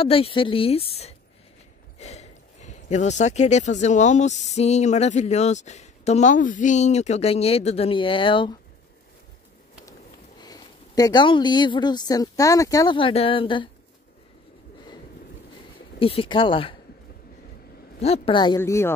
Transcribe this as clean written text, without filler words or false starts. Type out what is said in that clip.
E feliz. Eu vou só querer fazer um almocinho maravilhoso, tomar um vinho que eu ganhei do Daniel, pegar um livro, sentar naquela varanda e ficar lá. Na praia ali, ó.